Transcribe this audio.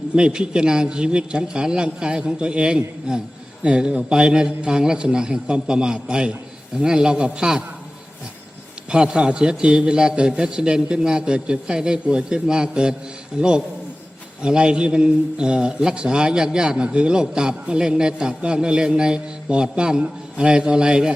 ไม่พิจารณาชีวิตสังขารร่างกายของตัวเอง ไปในทางลักษณะแห่งความประมาทไปดังนั้นเราก็พลาดท่าเสียทีเวลาเกิดอุบัติเหตุขึ้นมาเกิดเจ็บไข้ได้ป่วยขึ้นมาเกิดโรค อะไรที่มัน รักษายากๆนะคือโรคตับมะเร็งในตับบ้างมะเร็งในปอดบ้างอะไรต่ออะไรเนี่ย